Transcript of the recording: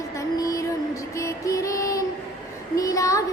தண்ணீர் ஒன்று கேட்கிறேன், நிலாவில்.